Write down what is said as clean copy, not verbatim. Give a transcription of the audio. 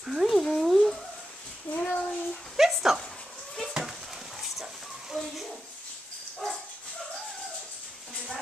Hi, honey. Really? Pistol. Pistol. Pistol. What are you doing?